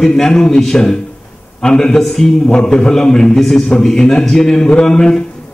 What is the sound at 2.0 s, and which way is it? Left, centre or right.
Speech, centre.